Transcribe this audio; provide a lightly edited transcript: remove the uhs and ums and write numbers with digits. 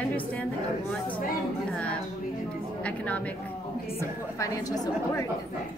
Understand that you want economic support, financial support.